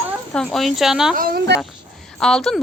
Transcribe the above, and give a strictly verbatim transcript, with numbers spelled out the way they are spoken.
Tamam, oyuncağını al. Bak. Aldın mı?